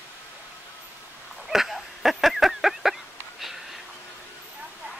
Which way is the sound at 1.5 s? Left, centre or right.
Centre.